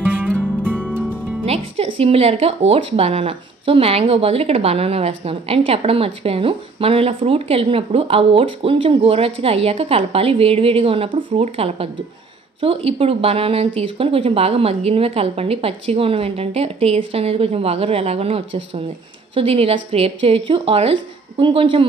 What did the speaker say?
Next సిమిలర్గా oats banana. So mango బదులు ఇక్కడ బనానా వేస్తున్నాను. అండ్ చెప్పడం మర్చిపోయాను, మనం ఇలా ఫ్రూట్ కలిపినప్పుడు ఆ ఓట్స్ కొంచెం గోరువెచ్చగా అయ్యాక కలపాలి, వేడివేడిగా ఉన్నప్పుడు ఫ్రూట్ కలపద్దు. సో ఇప్పుడు బనానాని తీసుకొని కొంచెం బాగా మగ్గినవే కలపండి. పచ్చిగా ఉన్నవి ఏంటంటే టేస్ట్ అనేది కొంచెం వగరు ఎలాగోనో వచ్చేస్తుంది. సో దీన్ని ఇలా స్క్రేప్ చేయొచ్చు, ఆర్ఎల్స్ ఇంకొంచెం.